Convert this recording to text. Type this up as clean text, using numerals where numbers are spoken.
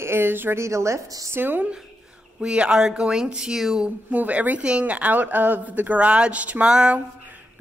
Is ready to lift soon. We are going to move everything out of the garage tomorrow.